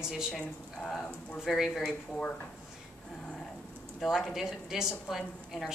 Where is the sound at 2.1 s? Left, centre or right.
Centre.